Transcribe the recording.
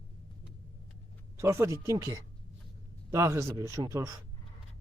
Torfa diktim ki daha hızlı büyür. Çünkü torf.